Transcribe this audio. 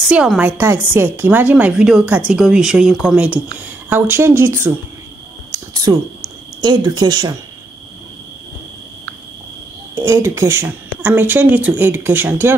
See on my tags here, imagine my video category is showing comedy. I will change it to education. Education. I may change it to education. Do you